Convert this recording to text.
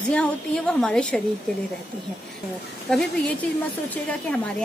होती हैं वो हमारे शरीर के लिए रहती हैं। कभी भी ये चीज़ मत सोचिएगा कि हमारे।